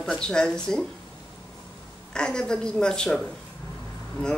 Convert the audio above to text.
Patrzyli. I never give much trouble. No.